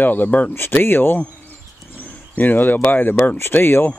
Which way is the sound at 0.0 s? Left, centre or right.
Left.